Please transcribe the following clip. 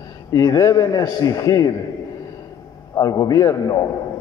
Y deben exigir al gobierno.